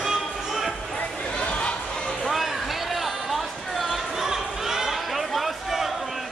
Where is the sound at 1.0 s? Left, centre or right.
Centre.